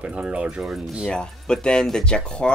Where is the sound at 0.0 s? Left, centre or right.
Centre.